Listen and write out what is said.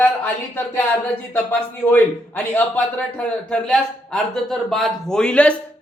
आली तर त्या अर्जाची तपासणी होईल आणि अपात्र ठरल्यास अर्ज तर बाद होईलच.